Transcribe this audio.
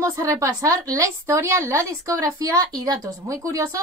Vamos a repasar la historia, la discografía y datos muy curiosos.